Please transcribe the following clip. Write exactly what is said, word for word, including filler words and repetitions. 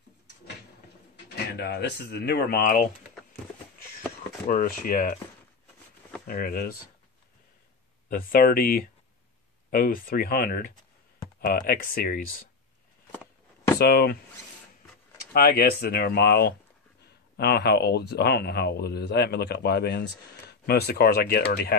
And uh, this is the newer model. Where is she at? There it is. The thirty oh three hundred uh, X series. So I guess the newer model. I don't know how old. I don't know how old it is. I haven't been looking at widebands. Most of the cars I get already have.